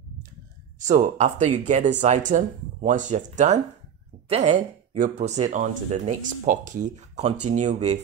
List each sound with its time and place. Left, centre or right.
0.7 s speech: right